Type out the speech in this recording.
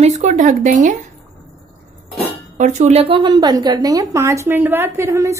इसको ढक देंगे और चूल्हे को हम बंद कर देंगे। 5 मिनट बाद फिर हम